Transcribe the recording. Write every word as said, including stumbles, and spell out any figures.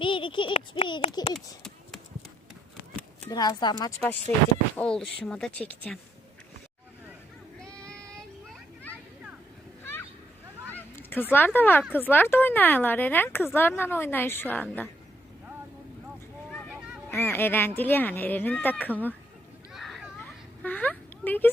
Bir, iki, üç, bir, iki, üç. Birazdan maç başlayacak. Oğluşumu da çekeceğim. Kızlar da var. Kızlar da oynuyorlar. Eren kızlarla oynuyor şu anda. Ha, Eren değil yani. Eren'in takımı. Aha, ne güzel.